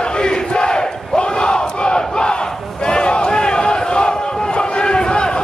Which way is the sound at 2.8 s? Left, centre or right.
Left.